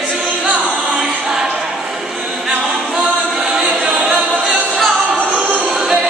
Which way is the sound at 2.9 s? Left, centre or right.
Centre.